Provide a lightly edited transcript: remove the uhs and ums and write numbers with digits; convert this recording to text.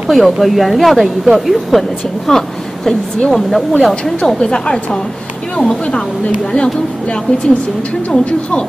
会有个原料的一个预混的情况，和以及我们的物料称重会在2层，因为我们会把我们的原料跟辅料会进行称重之后。